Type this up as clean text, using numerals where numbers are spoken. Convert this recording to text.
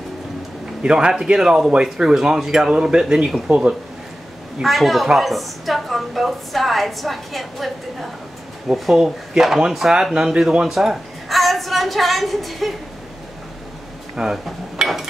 You don't have to get it all the way through. As long as you got a little bit, then you can pull the top up. It's stuck on both sides, so I can't lift it up. We'll get one side and undo the one side. That's what I'm trying to do.